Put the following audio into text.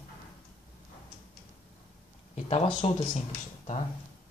Ele tava solto assim, pessoal, tá?